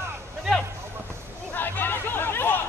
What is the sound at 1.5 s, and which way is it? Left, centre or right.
Chatter, left.